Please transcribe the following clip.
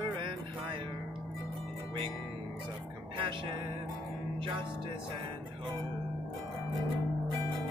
And higher on the wings of compassion, justice, and hope.